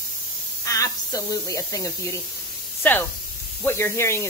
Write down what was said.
Absolutely a thing of beauty. So what you're hearing